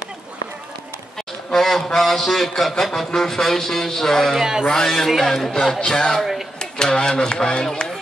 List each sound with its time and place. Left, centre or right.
1.5 s a man's voice: centre
4.4 s speech: right
4.6 s speech: centre
5.0 s a man's voice: centre
5.9 s speech: left